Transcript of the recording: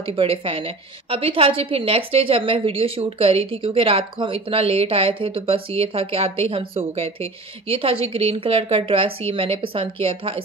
ही बड़े फ़ैन है। अभी था जी फिर नेक्स्ट डे जब मैं वीडियो शूट कर रही थी, क्योंकि रात को हम इतना लेट आए थे तो बस ये था कि आते ही हम सो गए थे। ये था जी ग्रीन कलर का ड्रेस, ये मैंने पसंद किया था।